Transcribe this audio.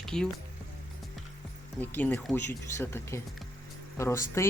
Які не хочуть все-таки рости.